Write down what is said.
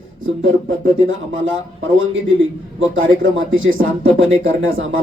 सुंदर पद्धतीनं आम्हाला परवानगी दिली व कार्यक्रम अतिशय शांतपणे करण्यास आम्हाला.